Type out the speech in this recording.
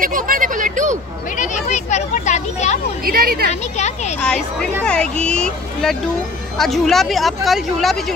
देखो ऊपर देखो लड्डू। बेटा देखो एक बार ऊपर, दादी क्या बोल रही है, इधर इधर। मामी क्या कह रही है? आइसक्रीम खाएगी लड्डू और झूला भी, अब कल झूला भी।